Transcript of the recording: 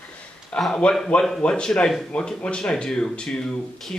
What should I do to keep